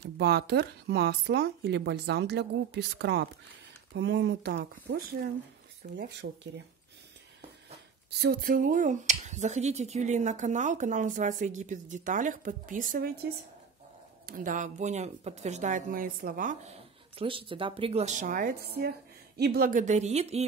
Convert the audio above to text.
Butter, масло или бальзам для губ и скраб. По-моему, так. Боже, все, я в шокере. Все, целую. Заходите к Юлии на канал. Канал называется «Египет в деталях». Подписывайтесь. Да, Боня подтверждает мои слова. Слышите, да, приглашает всех и благодарит. И